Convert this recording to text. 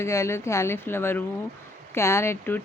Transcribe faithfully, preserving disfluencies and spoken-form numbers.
Cauliflower, carrot.